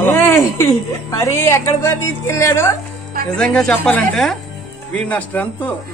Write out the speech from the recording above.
మరి ఎక్కడికో తీసుకెళ్ళాడు. నిజంగా చెప్పాలంటే వీడు నా స్ట్రెంత్.